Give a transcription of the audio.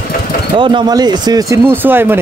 ໂອ້ ນ້ອງມະລິຊື້ຊີ້ນໝູຊ່ວຍມື້ນ